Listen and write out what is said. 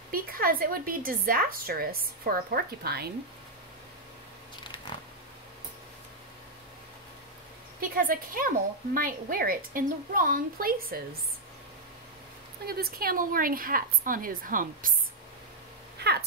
Because it would be disastrous for a porcupine. Because a camel might wear it in the wrong places. Look at this camel wearing hats on his humps. Hats.